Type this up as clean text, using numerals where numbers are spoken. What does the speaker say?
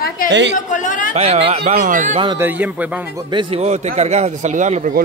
Ey, vaya, vamos de tiempo, vamos. Ve si vos te encargas de saludarlo, porque vos